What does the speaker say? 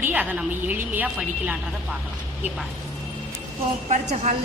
அதை நம்ம எளிமையாக படிக்கலான்றதை பார்க்கலாம். இங்கே பாரு, இப்போ பரீட்சை ஹாலில்.